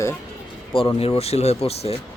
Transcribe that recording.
পরনির্ভরশীল হয়ে পড়ছে।